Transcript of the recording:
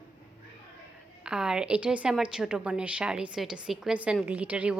আর এটা হচ্ছে আমার ছোট বোনের শাড়ি। সো এটা sequence and glittery.